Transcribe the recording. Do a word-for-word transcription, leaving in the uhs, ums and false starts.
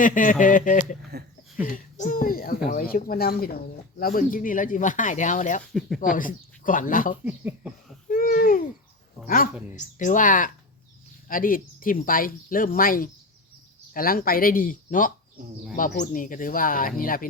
เอ้ยเอาเอาไว้ชุกมานำพี่น้องเราเบิ่งคลิปนี้แล้วจีมาให้เดาแล้วบอกขวัญเรา เอ้า ถือว่าอดีตทิ่มไปเริ่มใหม่กำลังไปได้ดีเนาะ บ่าวพุทธนี่ก็ถือว่านี่ล่ะพี่